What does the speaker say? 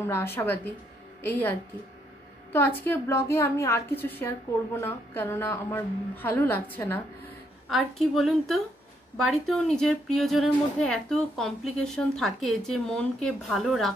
আমরা আশাবাদী, এই আর কি। তো আজকের ব্লগে আমি আর কিছু শেয়ার করব না, কেননা আমার ভালো লাগছে না। আর কি বলুন তো, বাড়িতেও নিজের প্রিয়জনের মধ্যে এত কমপ্লিকেশন থাকে যে মনকে ভালো রাখা।